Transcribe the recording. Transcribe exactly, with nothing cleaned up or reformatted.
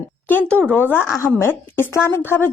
কিন্তু রোজা আহমেদ ইসলামিকভাবে।